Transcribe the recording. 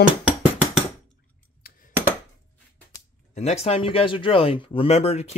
And next time you guys are drilling, remember to keep